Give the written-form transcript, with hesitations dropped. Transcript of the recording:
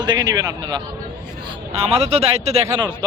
দেখে নেবেন আপনারা, আমাদের তো দায়িত্ব দেখানোর।